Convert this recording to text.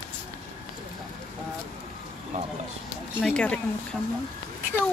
Marvellous. Can I get it on the camera?